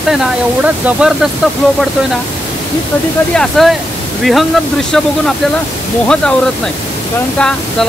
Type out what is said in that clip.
ना एवढा जबरदस्त फ्लो पडतोय ना की कधी कधी असं विहंगम दृश्य बघून आपल्याला मोहच आवरत नाही. कारण का चला.